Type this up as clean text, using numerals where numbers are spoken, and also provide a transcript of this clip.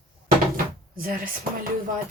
Зараз малювати.